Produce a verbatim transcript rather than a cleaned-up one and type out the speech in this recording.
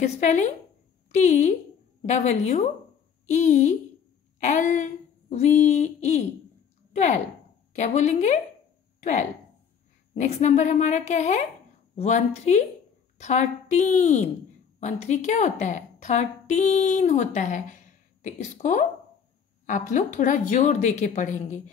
Spelling T W E L V E twelve. क्या बोलेंगे? Twelve. Next number हमारा क्या है? One three thirteen. One three क्या होता है? थर्टीन होता है। तो इसको आप लोग थोड़ा जोर दे के पढ़ेंगे।